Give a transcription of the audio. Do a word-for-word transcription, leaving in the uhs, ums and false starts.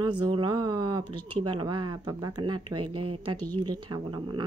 ဇိုလောပတိပါလဝပဘကနာထွဲလေတတယူလေထားဝလမနော်။